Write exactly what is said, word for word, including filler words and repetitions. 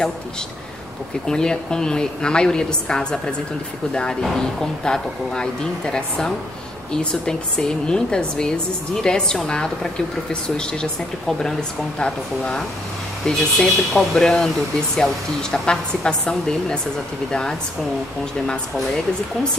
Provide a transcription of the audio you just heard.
Autista. Porque como ele, como na maioria dos casos apresentam dificuldade de contato ocular e de interação, isso tem que ser muitas vezes direcionado para que o professor esteja sempre cobrando esse contato ocular, esteja sempre cobrando desse autista a participação dele nessas atividades com, com os demais colegas e